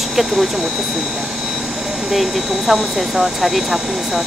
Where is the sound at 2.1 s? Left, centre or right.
Centre.